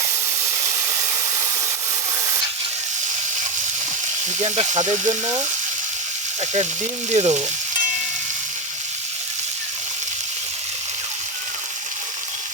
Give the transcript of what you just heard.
চিকেনটা স্বাদের জন্য একটা ডিম দিয়ে দেবো।